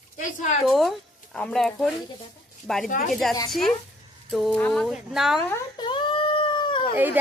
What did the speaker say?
তো আমরা এখন বাড়ির দিকে যাচ্ছি। তো না এই।